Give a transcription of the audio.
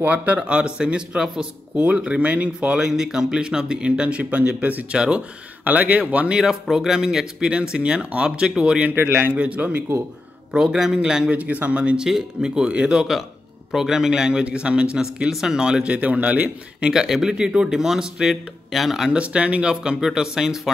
Quarter or semester of school remaining following the completion of the internship అని చెప్పేసి ఇచ్చారు. అలాగే 1 year of programming experience in an object oriented లాంగ్వేజ్లో మీకు programming లాంగ్వేజ్కి సంబంధించి మీకు ఏదో ఒక ప్రోగ్రామింగ్ లాంగ్వేజ్కి సంబంధించిన skills and knowledge అయితే ఉండాలి. ఇంకా ability to demonstrate an understanding of computer science.